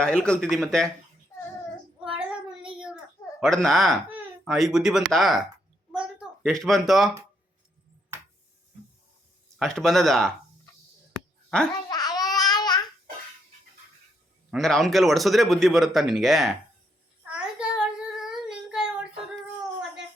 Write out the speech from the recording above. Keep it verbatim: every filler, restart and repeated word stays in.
ಎಲ್ಲಿ ಕಲ್ತಿದ್ದಿ ಮತ್ತೆ? ಹೊಡೆದ ಮುಂದಿಗೆ. ಹೊಡೆದ್ನಾ? ಈಗ ಬುದ್ಧಿ ಬಂತಾ? ಬಂತು. ಎಷ್ಟು ಬಂತು? ಅಷ್ಟು ಬಂದದಾ? ಹಾಂ, ಹಂಗಾರೆ ಅವನ ಕೈಲಿ ಹೊಡ್ಸಿದ್ರೆ ಬುದ್ಧಿ ಬರುತ್ತಾ ನಿನಗೆ? ಅವನ ಕೈ ಹೊಡ್ಸಿದ್ರು, ನಿನ್ ಕೈ ಹೊಡ್ಸಿದ್ರು ಅದೇ.